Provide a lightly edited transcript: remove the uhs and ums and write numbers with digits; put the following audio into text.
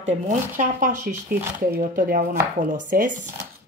Mult ceapa și știți că eu totdeauna folosesc.